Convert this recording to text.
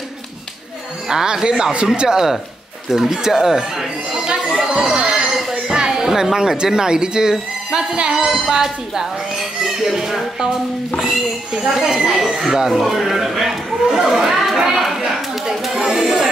À thế bảo xuống chợ, tưởng đi chợ. Cái này mang ở trên này đi chứ. Mang trên này hôm qua chị bảo Ton đi tìm chị. Vâng.